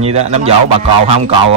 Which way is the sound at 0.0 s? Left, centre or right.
Centre.